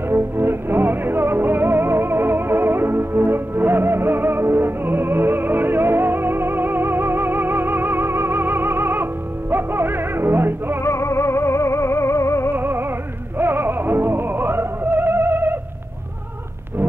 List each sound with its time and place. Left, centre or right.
0.1 s music: right
10.8 s music: left
12.5 s music: right